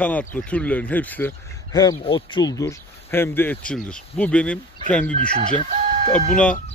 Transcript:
Kanatlı türlerin hepsi hem otçuldur hem de etçildir. Bu benim kendi düşüncem. Tabii buna